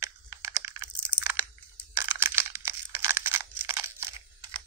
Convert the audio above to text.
(no speech)